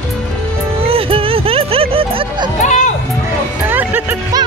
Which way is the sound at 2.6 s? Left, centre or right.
Left.